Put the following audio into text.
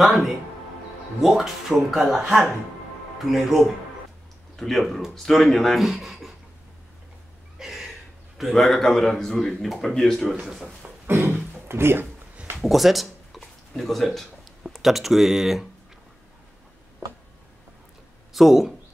Mane walked from Kalahari to Nairobi. Tulia bro. Story ni ya nani? Weka kamera vizuri, nikupagie story sasa. Tulia. Uko set? Niko set. Acha tuchukue. So,